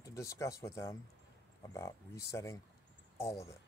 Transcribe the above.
To discuss with them about resetting all of it.